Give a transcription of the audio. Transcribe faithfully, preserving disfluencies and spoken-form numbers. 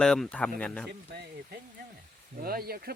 เริ่มทำกันนะครับ เอออย่าครับ.